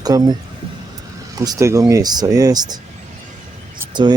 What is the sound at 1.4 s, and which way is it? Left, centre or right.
Speech, centre.